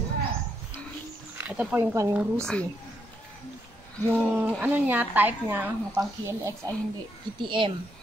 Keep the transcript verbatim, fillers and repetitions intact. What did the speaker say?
Ito po yung kanyang Rusi. Yung ano niya, type niya, mukhang K L X ay hindi, K T M.